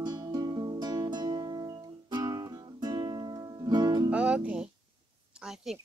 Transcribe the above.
Okay, I think